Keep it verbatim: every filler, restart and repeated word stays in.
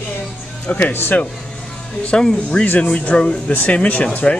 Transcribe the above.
Okay, so some reason we drew the same missions, right?